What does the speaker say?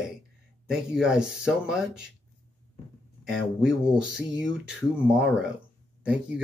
Thank you guys so much, and we will see you tomorrow. Thank you.